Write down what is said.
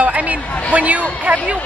I mean, have you